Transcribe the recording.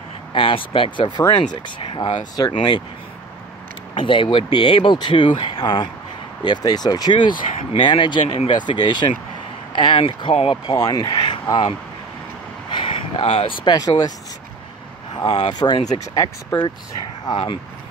aspects of forensics. Certainly, they would be able to, if they so choose, manage an investigation and call upon specialists, forensics experts,